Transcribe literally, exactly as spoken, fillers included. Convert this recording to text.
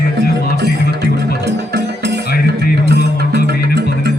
അഞ്ച് മാർച്ച് ഇരുപത്തി ഒൻപത്, ആയിരത്തി ഇരുന്നൂറാം ആണ്ട് മീനം പതിനഞ്ച്.